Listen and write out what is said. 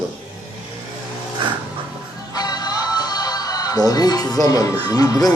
Dalga mı geçiyorsunuz lan benimle? Bu ne?